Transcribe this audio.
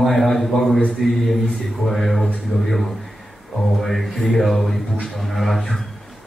Online radio Blagovesti i emisije koje je Oci Gavrilo kreirao i puštao na radiju.